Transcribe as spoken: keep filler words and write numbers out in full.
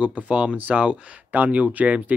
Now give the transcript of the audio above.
Good performance out. Daniel James did.